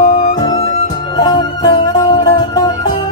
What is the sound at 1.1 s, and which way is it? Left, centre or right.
Music, centre.